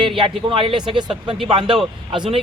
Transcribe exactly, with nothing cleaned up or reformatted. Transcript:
या ठिकाणून आलेले सगळे सतपंथी बांधव अजूनही.